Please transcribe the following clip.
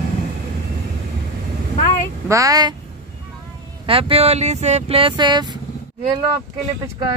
Bye bye, happy Holi से play safe. ये लो आपके लिए पिचकारी।